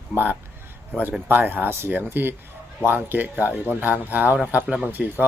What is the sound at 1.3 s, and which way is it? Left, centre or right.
Speech, right.